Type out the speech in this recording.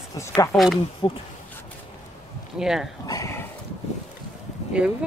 The scaffolding foot. Yeah. Yeah, we've